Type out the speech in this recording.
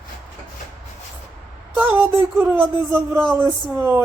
Та вони, курва, не забрали своє.